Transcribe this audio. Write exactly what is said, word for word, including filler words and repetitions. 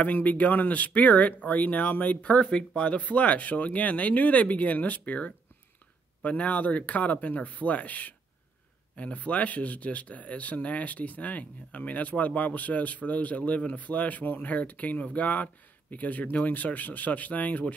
Having begun in the Spirit, are ye now made perfect by the flesh? So again, they knew they began in the Spirit, but now they're caught up in their flesh. And the flesh is just, it's a nasty thing. I mean, that's why the Bible says, for those that live in the flesh won't inherit the kingdom of God, because you're doing such, such things which